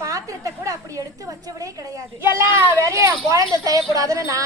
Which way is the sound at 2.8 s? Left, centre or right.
Right.